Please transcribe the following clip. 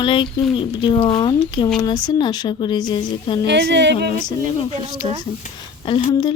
আলাইকুম এভরিওয়ান, কেমন আছেন? আশা করি যে যেখানে আছেন ভালো আছেন এবং সুস্থ আছেন। আলহামদুলিল্লাহ।